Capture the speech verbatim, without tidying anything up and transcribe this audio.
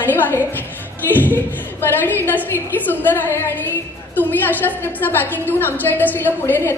जाणीव आहे की मराठी इंडस्ट्री इतकी सुंदर आहे आणि तुम्ही अशा स्क्रिप्टना बॅकिंग देऊन आमच्या इंडस्ट्रीला पुढे नेता.